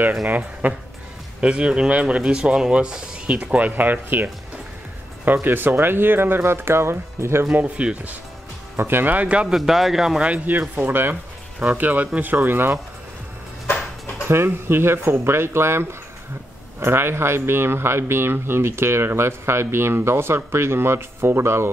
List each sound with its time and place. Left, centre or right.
0.3 s speech: right
1.4 s speech: centre; by 7.4 s right
7.5 s speech: right
8.7 s speech: right
9.5 s speech: centre
10.2 s speech: right
14.2 s speech: right